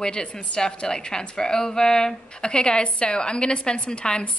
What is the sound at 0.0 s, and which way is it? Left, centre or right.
A woman's voice, centre.